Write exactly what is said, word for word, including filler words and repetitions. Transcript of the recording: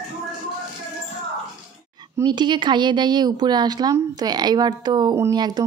মিঠিকে খাইয়ে দাইয়ে উপরে আসলাম। তো এবার তো উনি একদম।